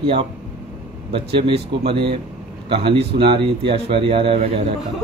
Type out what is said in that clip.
कि आप बच्चे में इसको मैंने कहानी सुना रही थी ऐश्वर्या राय वगैरह का।